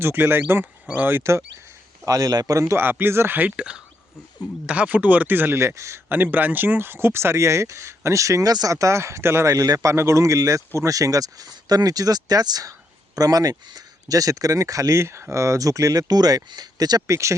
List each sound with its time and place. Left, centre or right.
0.0 s speech: right
0.9 s speech: right
1.1 s speech: right
2.0 s speech: right
2.7 s speech: right
5.5 s speech: right
6.1 s speech: right
9.5 s speech: right
9.9 s speech: right
17.1 s speech: right